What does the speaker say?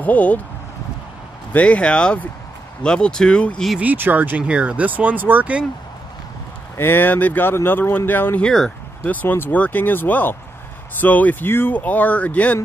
Behold, they have level 2 EV charging here. This one's working, and they've got another one down here. This one's working as well. So if you are, again,